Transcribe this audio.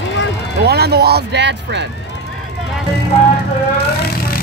The one on the wall's Dad's friend.